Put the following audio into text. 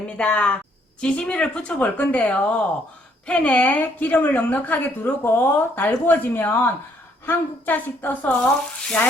됩니다. 지지미를 부쳐 볼 건데요. 팬에 기름을 넉넉하게 두르고 달구어지면 한 국자씩 떠서.